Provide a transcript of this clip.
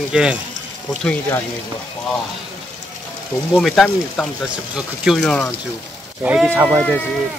게 보통 일이 아니에요. 와, 온몸에 땀이 땀. 나 진짜 무슨 극기 훈련하는 지금. 애기 잡아야 되지.